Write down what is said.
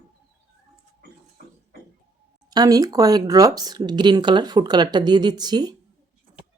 আমি কয়েক drops green colour food কালারটা দিয়ে দিচ্ছি।